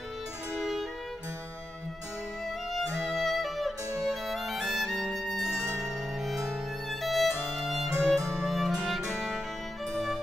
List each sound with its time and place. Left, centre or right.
0.6 s music: centre
3.2 s music: centre
5.6 s music: right
6.2 s violin: centre
7.9 s music: right
8.4 s music: centre